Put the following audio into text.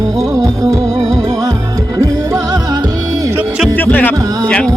ตัวหรือว่านี่ ชึบชึบชึบเลยครับเสียง